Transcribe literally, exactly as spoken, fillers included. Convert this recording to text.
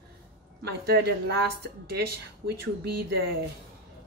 My third and last dish, which will be the